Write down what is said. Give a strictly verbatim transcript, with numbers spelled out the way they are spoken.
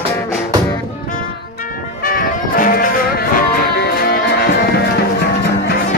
(no speech)